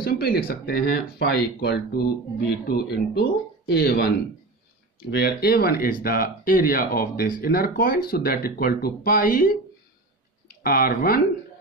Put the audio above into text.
Simply लिख सकते हैं phi equal to B2 into A1, where A1 is the area of this inner coil, so that equal to pi R1।